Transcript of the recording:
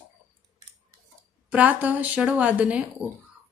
प्रातः 6 वादने।